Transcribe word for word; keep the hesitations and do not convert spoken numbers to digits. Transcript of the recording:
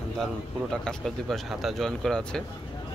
দারুণ, পুরোটা কাজ করা, দুই পাশে হাতা জয়েন করা আছে।